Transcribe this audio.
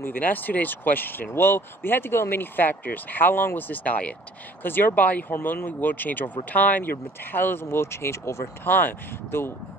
Moving. That's today's question. Well, we had to go on many factors. How long was this diet? Because your body hormonally will change over time. Your metabolism will change over time. The